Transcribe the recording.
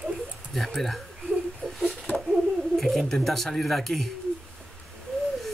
Ya, espera. Que hay que intentar salir de aquí.